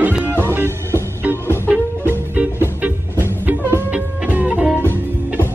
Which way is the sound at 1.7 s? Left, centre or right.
Centre.